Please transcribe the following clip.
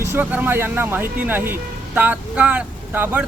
विश्वकर्मा यांना माहिती नाही. तात्काळ ताबडतोब.